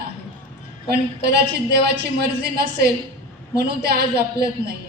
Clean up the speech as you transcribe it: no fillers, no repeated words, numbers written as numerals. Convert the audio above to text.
आहे, पण कदाचित देवाची मर्जी नसेल म्हणून ते आज आपल्यात नाही.